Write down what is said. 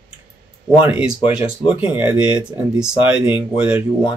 One is by just looking at it and deciding whether you want